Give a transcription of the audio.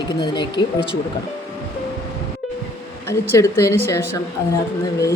ക്കുന്നതിലേക്ക് ഒഴിച്ചു കൊടുക്കണം. അരിച്ചെടുത്തതിന് ശേഷം അതിനകത്തുനിന്ന്.